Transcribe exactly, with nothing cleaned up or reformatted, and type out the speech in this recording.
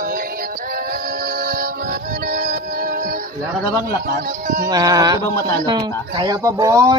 Wala ka na bang lakas? Nga. Kaya bang matalo kita? Kaya pa, boy.